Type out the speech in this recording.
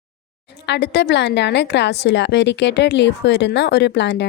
അടുത്ത പ്ലാന്റാണ് crassula. Variegated leaf വരുന്ന ഒരു പ്ലാന്റാണ്.